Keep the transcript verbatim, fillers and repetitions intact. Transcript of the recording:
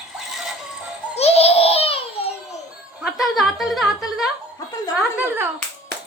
হাততালি দাও, হাততালি দাও, হাততালি দাও, হাততালি দাও।